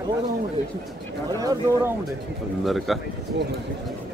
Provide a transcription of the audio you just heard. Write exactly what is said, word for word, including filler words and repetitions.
दो राउंड है। अंदर का।